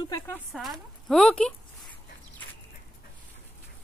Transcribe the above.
Super cansado. Hulk.